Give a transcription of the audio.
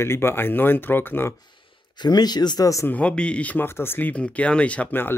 Lieber einen neuen Trockner. Für mich ist das ein Hobby, ich mache das liebend gerne. Ich habe mir